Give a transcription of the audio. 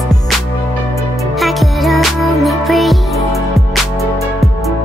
I could only breathe.